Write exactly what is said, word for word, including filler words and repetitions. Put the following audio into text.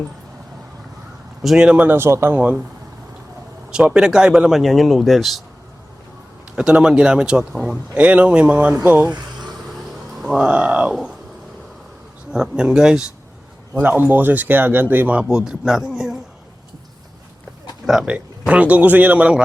Gusto niyo naman ng sotanghon. So, pinagkaiba naman yan yung noodles. Ito naman ginamit sotanghon. Eh, no, may mga ano po. Oh. Wow. Sarap niyan, guys. Wala akong boses kaya ganito yung mga food trip natin ngayon. Grabe. Kung gusto niyo naman ng